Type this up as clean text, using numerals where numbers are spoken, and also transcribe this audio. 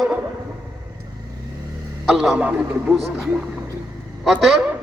আল্লাহ আমাদেরকে বুঝতে। অতএব।